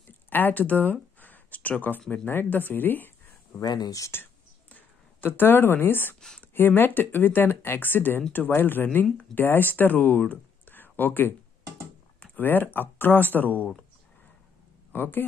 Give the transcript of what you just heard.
At the stroke of midnight, the fairy vanished. The third one is, he met with an accident while running dash the road. Okay, where? Across the road. Okay.